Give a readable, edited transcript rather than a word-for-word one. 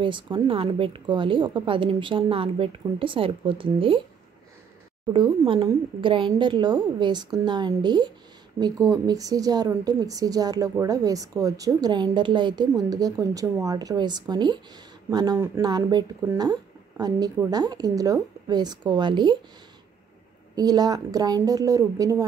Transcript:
వేసుకొని నానబెట్టుకోవాలి. ఒక 10 నిమిషాలు నానబెట్టుకుంటే సరిపోతుంది. ఇప్పుడు మనం గ్రైండర్లో వేసుకుందామండి. మీకు మిక్సీ జార్ ఉంటే మిక్సీ జార్లో కూడా వేసుకోవచ్చు. గ్రైండర్లో అయితే ముందుగా కొంచెం వాటర్ వేసుకొని మనం నానబెట్టుకున్న అన్నీ కూడా ఇందులో వేసుకోవాలి. ఇలా గ్రైండర్లో రుబ్బిన.